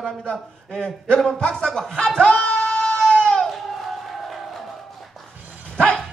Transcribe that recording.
바랍니다. 예, 여러분 박수하고 함성!